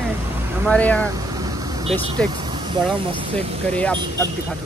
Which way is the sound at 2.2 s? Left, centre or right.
Centre.